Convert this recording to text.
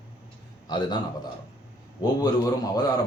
அதுதான் அவதாரம். ஒவ்வொருவரும் அவதாரம்.